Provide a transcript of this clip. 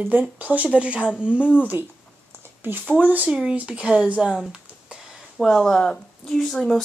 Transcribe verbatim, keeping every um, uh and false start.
Plush Adventure Time movie before the series because, um, well, uh, usually most